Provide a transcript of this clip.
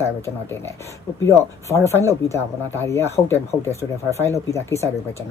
ပဲကျွန်တော်တင်တယ်။ပြီးတော့ verify လုပ်ပြီးသားပေါ့နော်ဒါတွေကဟုတ်တယ်မဟုတ်တယ်ဆိုတော့ verify လုပ်ပြီးသားကိစ္စတွေပဲကျွန်